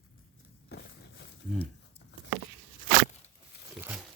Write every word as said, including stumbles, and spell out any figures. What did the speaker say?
อืม เก็บไว้